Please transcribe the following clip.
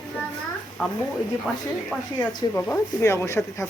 আম্মু এই যে পাশেই আছে বাবা, তুমি আমার সাথে থাকো।